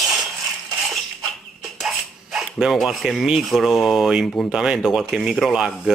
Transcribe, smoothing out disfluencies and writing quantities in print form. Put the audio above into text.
Abbiamo qualche micro impuntamento, qualche micro lag.